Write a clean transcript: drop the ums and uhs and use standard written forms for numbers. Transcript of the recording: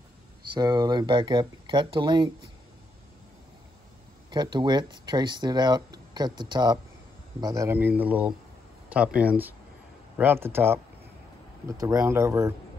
So let me back up. Cut to length, cut to width, traced it out, cut the top. By that I mean the little top ends. Route the top with the round over.